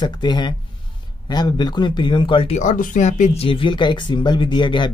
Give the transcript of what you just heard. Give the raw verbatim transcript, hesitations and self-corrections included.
सकते हैं यहाँ पे बिल्कुल ही प्रीमियम क्वालिटी। और दोस्तों यहाँ पे जे बी एल का एक सिंबल भी दिया गया है।